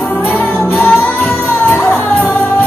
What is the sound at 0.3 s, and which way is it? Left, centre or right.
Music, left.